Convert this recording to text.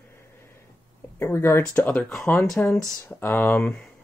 In regards to other content,